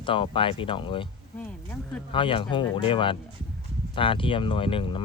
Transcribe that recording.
ต่อไปพี่น้องเอ้ย แม่นยังคิด เฮาอยากรู้เด้ว่า ตาเทียมหน่วยหนึ่งน่ะ